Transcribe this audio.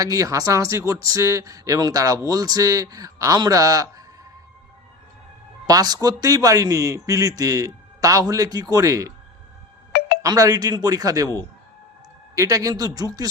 গিয়ে হাসাহাসি করছে এবং তারা বলছে আমরা পাস করতেই পারিনি পিলিতে, তাহলে কি করে আমরা রিটেন পরীক্ষা দেব? এটা কিন্তু যুক্তি।